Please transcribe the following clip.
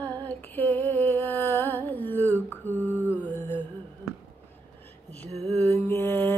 Ke alukhulu.